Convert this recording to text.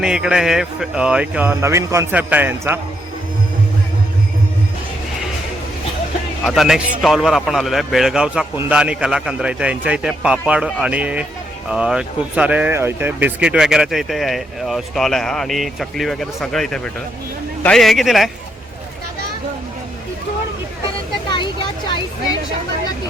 आणि इकडे हे एक नवीन कॉन्सेप्ट आहे यांचा. आता नेक्स्ट स्टॉलवर आपण आलेलो आहे, बेळगावचा कुंदा आणि कलाकंद्रा. इथे यांच्या इथे पापड आणि खूप सारे इथे बिस्किट वगैरेचे इथे स्टॉल आहे हा आणि चकली वगैरे सगळं इथे भेटतं. ताई, हे कितीला आहे? इथून इथपर्यंत काही घ्या, 40 सेंट, 100ला.